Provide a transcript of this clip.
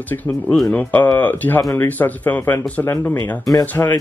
Ikke smide dem ud endnu. Og de har dem nemlig ikke størrelse 45 på Zalando mere. Men jeg tør.